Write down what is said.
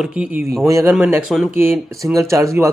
की ईवी। वहीं अगर मैं नेक्सॉन के सिंगल चार्ज की बात